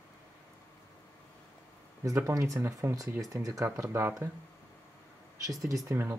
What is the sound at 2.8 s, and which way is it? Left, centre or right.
Speech, right.